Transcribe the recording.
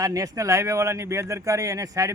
આ નેશનલ હાઈવેવાળાની બેદરકારી અને સાઈડ.